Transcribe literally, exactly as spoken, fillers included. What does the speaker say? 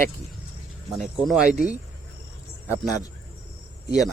একই, মানে কোনো আইডি আপনার ইয়ে না।